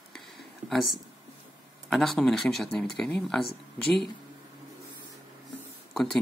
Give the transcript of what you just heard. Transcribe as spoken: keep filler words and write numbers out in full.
אז אנחנו מניחים שהתנאים מתקיימים, אז G.